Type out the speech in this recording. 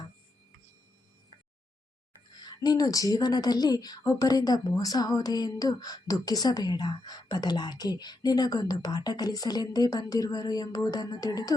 ನೀನು ಜೀವನದಲ್ಲಿ ಒಬ್ಬರಿಂದ ಮೋಸ ಹೋದೆ ಎಂದು ದುಃಖಿಸಬೇಡ. ಬದಲಾಗಿ ನಿನಗೊಂದು ಪಾಠ ಕಲಿಸಲೆಂದೇ ಬಂದಿರುವರು ಎಂಬುದನ್ನು ತಿಳಿದು.